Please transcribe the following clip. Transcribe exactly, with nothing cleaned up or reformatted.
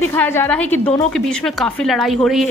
दिखाया जा रहा है कि दोनों के बीच में काफी लड़ाई हो रही है।